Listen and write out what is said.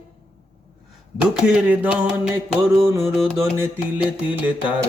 দুঃখের দহনে করুণ রোদনে তিলে তিলে তার।